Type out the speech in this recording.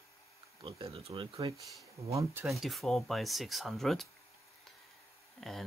Look at it real quick. 124 by 600. And